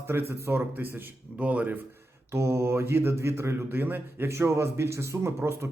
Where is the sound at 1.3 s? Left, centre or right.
Right.